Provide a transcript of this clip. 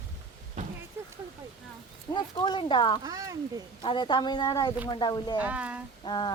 ഇന്ന് സ്കൂളുണ്ടോ? അതെ, തമിഴ്നാടായതും കൊണ്ടാവൂലേ? ആ.